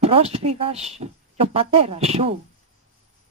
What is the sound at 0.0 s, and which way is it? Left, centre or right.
Speech, centre.